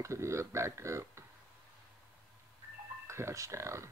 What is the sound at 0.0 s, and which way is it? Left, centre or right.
Speech, right.